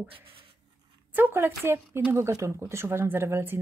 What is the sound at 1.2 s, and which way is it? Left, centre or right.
Speech, right.